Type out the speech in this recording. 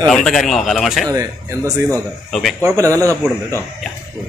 ടൗണിത്തെ കാര്യങ്ങൾ നോക്കാമല്ലോ പക്ഷേ. അതെ, എന്താ സ്ഥിതി നോക്കാം. ഓക്കെ, കുഴപ്പമില്ല, നല്ല സപ്പോർട്ടുണ്ട് കേട്ടോ.